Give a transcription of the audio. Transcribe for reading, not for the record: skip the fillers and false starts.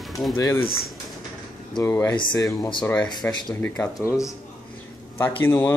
Um deles do RC Mossoró Airfest 2014. Tá aqui no